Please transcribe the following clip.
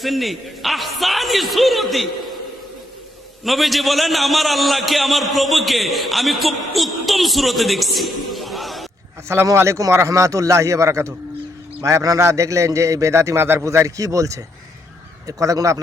আহসানি সুরতি। নবীজি বলেন, আমার আল্লাহকে, আমার প্রভুকে আমি খুব উত্তম সুরতে দেখছি। আসসালামু আলাইকুম রহমতুল্লাহি বারাকাতু। ভাই, আপনারা দেখলেন যে এই বেদাতি মাজার পূজার কি বলছে, এই কথাগুলো আপনারা।